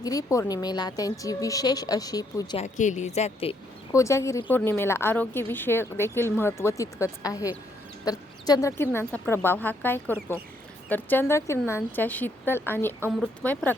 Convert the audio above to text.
गिरी पौर्णिमेला त्यांची विशेष अशी पूजा केली जाते. कोजागिरी पौर्णिमेला आरोग्यविषयक देखील महत्त्व तितकंच आहे. तर चंद्रकिरणांचा प्रभाव हा काय करतो? तर चंद्रकिरणांच्या शीतल आणि अमृतमय.